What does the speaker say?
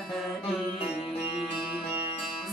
Hari.